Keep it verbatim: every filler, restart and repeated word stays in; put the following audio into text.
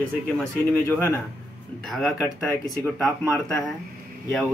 जैसे कि मशीन में जो है ना धागा कटता है, किसी को टाप मारता है या।